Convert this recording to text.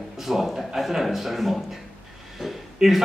svolta attraverso il monte. Il